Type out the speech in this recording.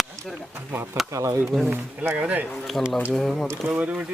మొత్తం కలవ అయిపోయింది. కల్లా చేసే మొత్తం.